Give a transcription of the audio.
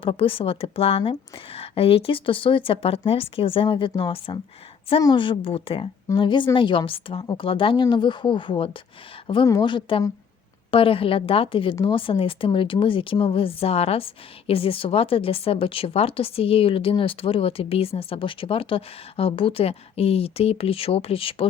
Прописувати плани, які стосуються партнерських взаємовідносин. Це може бути нові знайомства, укладання нових угод. Ви можете переглядати відносини з тими людьми, з якими ви зараз, і з'ясувати для себе, чи варто з цією людиною створювати бізнес, або чи варто бути і йти пліч-опліч по